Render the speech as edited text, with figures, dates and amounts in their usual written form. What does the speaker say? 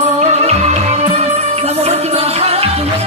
Bang Bobot gimana?